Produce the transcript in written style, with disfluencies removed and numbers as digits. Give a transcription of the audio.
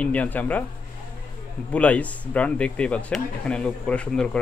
Indian চামড়া, বুলাইস brand দেখতেই পাচ্ছেন। এখানে লুপ করে সুন্দর করে।